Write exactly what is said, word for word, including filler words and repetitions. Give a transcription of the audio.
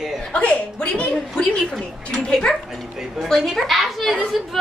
Okay, what do you need? What do you need from me? Do you need paper? I need paper. Plain paper? Ashley, this is.